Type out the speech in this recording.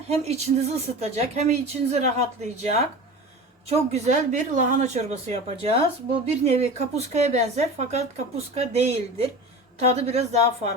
Hem içinizi ısıtacak hem içinizi rahatlayacak. Çok güzel bir lahana çorbası yapacağız. Bu bir nevi kapuskaya benzer fakat kapuska değildir. Tadı biraz daha farklı.